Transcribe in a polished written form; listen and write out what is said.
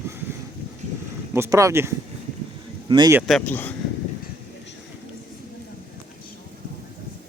Бо справді не є тепло.